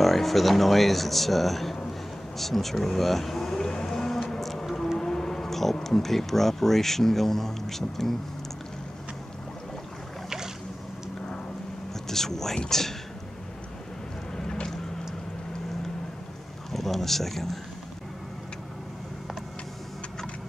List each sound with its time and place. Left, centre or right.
0.0 s speech: centre
2.3 s whale vocalization: centre
4.3 s music: centre
4.9 s speech: centre
12.1 s speech: centre
14.3 s boat: centre
16.7 s a sound: centre